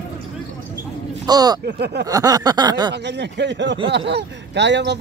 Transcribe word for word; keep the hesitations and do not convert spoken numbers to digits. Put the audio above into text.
Oh! Ay, paganyan kayo. Kaya pa.